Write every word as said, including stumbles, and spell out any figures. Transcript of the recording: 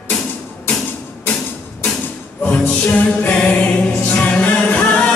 What's your name? 찬란한.